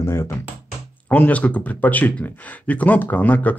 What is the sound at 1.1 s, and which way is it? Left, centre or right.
Speech, centre.